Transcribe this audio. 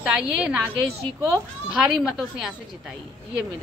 जिताइए, नागेश जी को भारी मतों से यहाँ से जिताइए। ये मेरे।